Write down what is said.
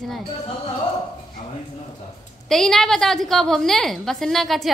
ते ही ना बताओ थी कब हमने बस इतना का।